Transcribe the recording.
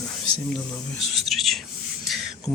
Всім до нових зустрічей.